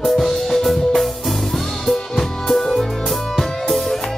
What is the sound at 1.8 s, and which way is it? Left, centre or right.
Music, centre.